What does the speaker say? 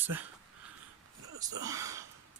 Biraz daha.